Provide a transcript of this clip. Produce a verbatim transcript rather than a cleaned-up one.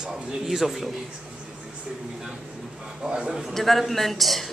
Use of law. Development.